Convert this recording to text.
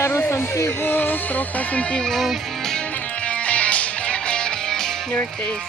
Carros antiguos, trocas antiguos. North Face.